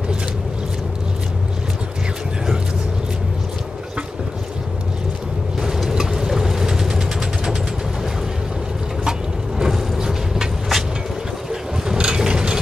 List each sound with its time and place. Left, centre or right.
5.6 s vehicle: centre
9.6 s vehicle: centre
12.0 s mechanisms: right